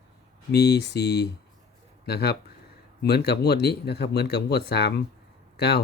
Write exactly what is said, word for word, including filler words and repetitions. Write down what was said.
มี สี่ นะครับ เหมือนกับงวดนี้นะครับ เหมือนกับงวด สาม เก้า